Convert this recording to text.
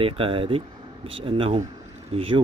الطريقة هذه باش انهم يجوا.